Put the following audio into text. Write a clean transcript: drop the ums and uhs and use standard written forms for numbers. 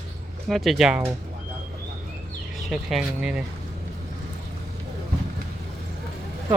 น่าจะยาว ใช้แทงตรงนี้เลย